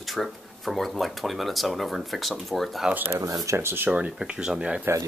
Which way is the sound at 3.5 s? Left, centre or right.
Right.